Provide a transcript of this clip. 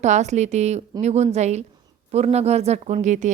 असली ती निघून जाईल. पूर्ण घर झटकून घेते.